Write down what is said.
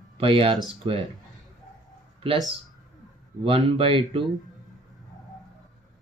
Pi r square plus 1 by 2.